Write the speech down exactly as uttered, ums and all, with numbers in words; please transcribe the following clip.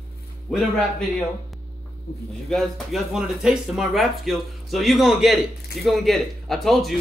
With a rap video. You guys, you guys wanted a taste of my rap skills, so you gonna get it. You gonna get it. I told you.